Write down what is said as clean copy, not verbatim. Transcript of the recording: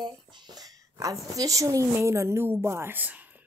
I officially made a new boss.